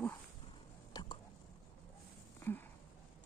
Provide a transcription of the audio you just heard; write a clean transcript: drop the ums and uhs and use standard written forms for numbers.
Так.